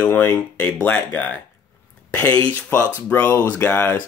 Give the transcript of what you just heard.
Doing a black guy. Paige fucks bros, guys.